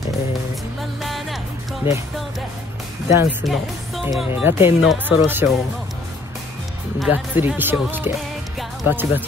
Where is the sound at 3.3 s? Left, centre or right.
Centre.